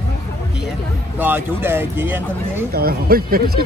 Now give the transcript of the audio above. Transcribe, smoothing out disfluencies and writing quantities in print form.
Chị em. Rồi chủ đề chị em thân thiết. Trời ơi.